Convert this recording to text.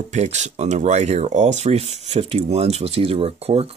Picks on the right here, all 351s with either a cork